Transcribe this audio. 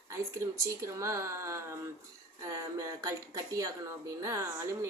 Ice cream சீக்கிரமாக கட்டியாகணும் அப்படின்னா அலுமினிய.